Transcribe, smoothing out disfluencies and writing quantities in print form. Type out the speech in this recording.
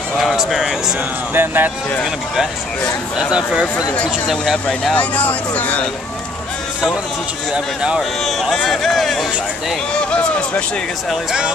No experience. Then that's gonna be bad. That's not fair for the teachers that we have right now. I know, it's not. Like, some of the teachers we have right now are awesome. They should stay. Especially because LA's.